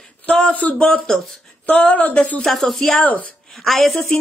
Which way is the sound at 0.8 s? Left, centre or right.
Left.